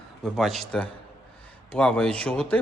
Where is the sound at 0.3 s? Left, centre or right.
Centre.